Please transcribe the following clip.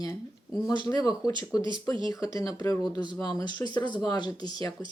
Можливо, хоче кудись поїхати на природу з вами, щось розважитись якось.